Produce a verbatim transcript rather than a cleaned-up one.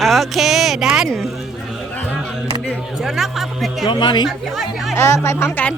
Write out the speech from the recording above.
โอเค done. เดี๋ยวนะความไปแกะ You want money? เออ ไปพร้อมกัน